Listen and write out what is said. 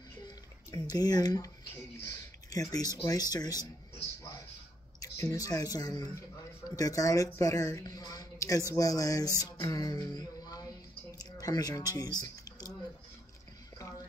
And then you have these oysters, and this has the garlic butter as well as Parmesan cheese.